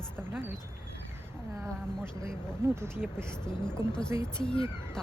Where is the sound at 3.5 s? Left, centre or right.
Centre.